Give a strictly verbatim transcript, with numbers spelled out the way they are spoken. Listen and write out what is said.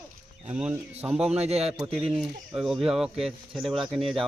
এমন সম্ভব নয় যে প্রতিদিন ওই অভিভাবককে ছেলেগুলাকে নিয়ে যাওয়া।